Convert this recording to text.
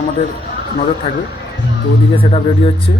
আমাদের নজর থাকবে। তো ওদিকে সেট রেডি হচ্ছে।